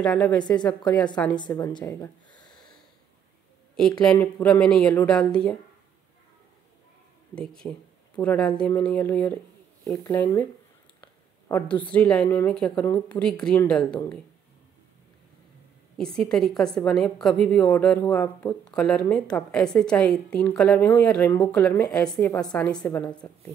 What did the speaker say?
डाला वैसे सब कर आसानी से बन जाएगा। एक लाइन में पूरा मैंने येलो डाल दिया, देखिए पूरा डाल दिया मैंने येलो एक लाइन में। और दूसरी लाइन में मैं क्या करूँगी, पूरी ग्रीन डाल दूँगी। इसी तरीक़ा से बने। अब कभी भी ऑर्डर हो आपको कलर में तो आप ऐसे चाहे 3 कलर में हो या रेनबो कलर में, ऐसे आप आसानी से बना सकती हैं।